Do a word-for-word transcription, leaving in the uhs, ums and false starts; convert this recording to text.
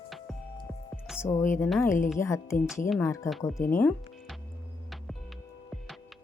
So ಇದನ್ನು ಇಲ್ಲಿಗೆ ಹತ್ತು ಇಂಚಿಗೆ ಮಾರ್ಕ್ ಹಾಕೋತೀನಿ.